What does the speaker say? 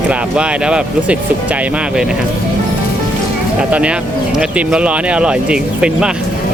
กราบไหว้แล้วแบบรู้สึกสุขใจมากเลยนะฮะ แต่ตอนนี้ไอติมร้อนๆเนี่ยอร่อยจริงฟินมาก